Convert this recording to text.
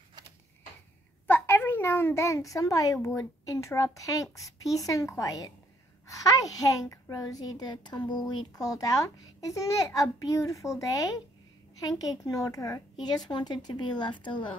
But every now and then somebody would interrupt Hank's peace and quiet. "Hi, Hank," Rosie the tumbleweed called out. "Isn't it a beautiful day?" Hank ignored her. He just wanted to be left alone.